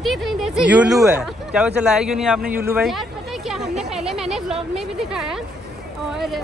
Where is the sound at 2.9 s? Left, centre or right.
Centre.